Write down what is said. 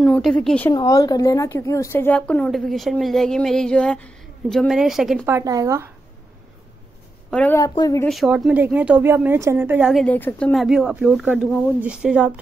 Notification all कर लेना, क्योंकि उससे जो आपको नोटिफिकेशन मिल जाएगी मेरी जो है जो मेरे सेकंड पार्ट आएगा। और अगर आपको ये वीडियो शॉर्ट में देखनी है तो भी आप मेरे चैनल पे जाके देख सकते हो, मैं भी अपलोड कर दूंगा वो, जिससे जो आप।